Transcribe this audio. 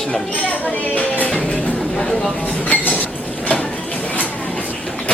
남자.